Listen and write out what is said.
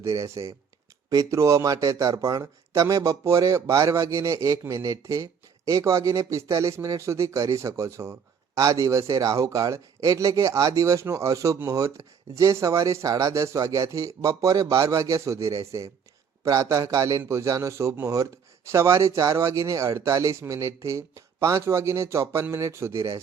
રહેશે. પિતૃઓ માટે તર્પણ તમે બપોરે 12:01થી 1:45 સુધી કરી શકો છો. આ દિવસે રાહુકાળ એટલે કે આ દિવસનું અશુભ મુહૂર્ત જે સવારે 10:30 વાગ્યાથી બપોરે 12 વાગ્યા સુધી રહેશે. પ્રાતઃકાલીન પૂજાનું શુભ મુહૂર્ત સવારે 4:48થી 5:54 સુધી રહેશે.